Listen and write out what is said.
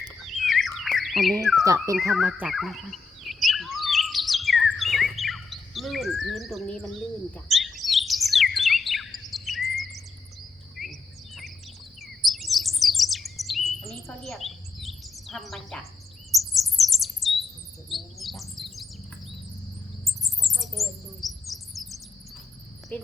อันนี้จะเป็นธรรมจักรนะคะ ลื่นพื้นตรงนี้มันลื่นจ้ะ อันนี้เขาเรียก ธรรมจักร จุดนี้นะจ๊ะ ค่อยๆเดินดู